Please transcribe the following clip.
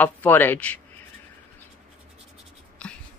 of footage.